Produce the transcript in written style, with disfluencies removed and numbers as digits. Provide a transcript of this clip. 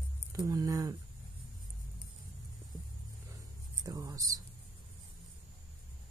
Una, dos.